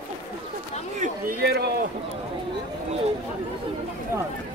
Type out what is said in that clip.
逃げろ。